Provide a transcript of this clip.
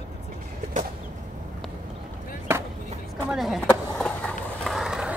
捕まれへん。